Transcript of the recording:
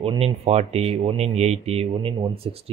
1 in 40, 1 in 80, 1 in 160.